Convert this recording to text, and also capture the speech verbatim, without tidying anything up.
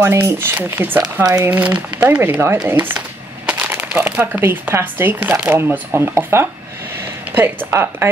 One each for the kids at home. They really like these. Got a Pukka beef pasty because that one was on offer. Picked up a